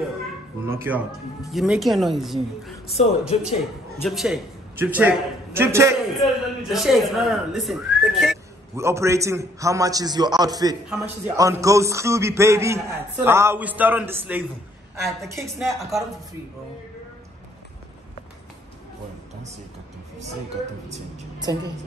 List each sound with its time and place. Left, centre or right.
0.7 s a woman's voice: centre
3.3 s a man's voice: centre
4.0 s a man's voice: centre